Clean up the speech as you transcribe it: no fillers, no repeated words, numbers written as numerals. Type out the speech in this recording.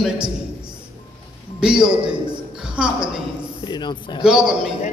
Communities, buildings, companies, Put it on silent. government.